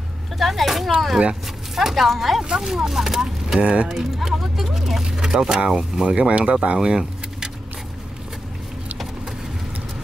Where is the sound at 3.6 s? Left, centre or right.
Right.